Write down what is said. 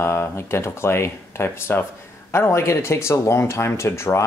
like dental clay type of stuff. I don't like it. It takes a long time to dry.